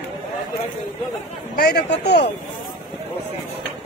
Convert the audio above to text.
ভাই এটা কত?